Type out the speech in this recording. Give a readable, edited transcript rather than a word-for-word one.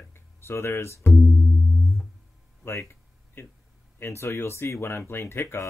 So there's like, and so you'll see when I'm playing Theka,